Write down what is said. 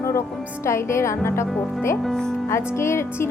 অন্যরকম স্টাইলে রান্নাটা করতে। আজকের ছিল।